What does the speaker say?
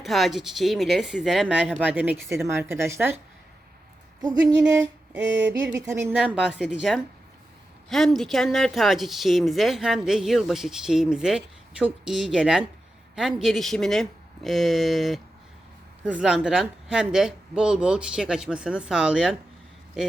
Tacı çiçeğim ile sizlere merhaba demek istedim arkadaşlar. Bugün yine bir vitaminden bahsedeceğim. Hem dikenler tacı çiçeğimize hem de yılbaşı çiçeğimize çok iyi gelen, hem gelişimini hızlandıran hem de bol bol çiçek açmasını sağlayan.